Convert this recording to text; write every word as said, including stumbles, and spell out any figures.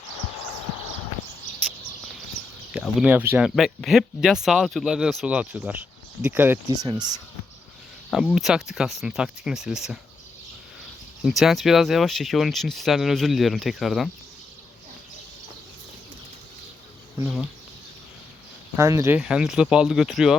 Ya bunu yapacağım. Ben hep ya sağa atıyorlar ya sola atıyorlar. Dikkat ettiyseniz. Ha, bu bir taktik aslında. Taktik meselesi. İnternet biraz yavaş çekiyor. Onun için sizlerden özür diliyorum tekrardan. Bu ne lan? Henry. Henry topu aldı götürüyor.